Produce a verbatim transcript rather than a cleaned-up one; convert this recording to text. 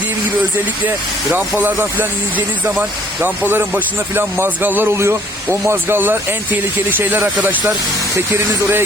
Dediğim gibi özellikle rampalardan falan ineceğiniz zaman rampaların başında falan mazgallar oluyor. O mazgallar en tehlikeli şeyler arkadaşlar. Tekeriniz oraya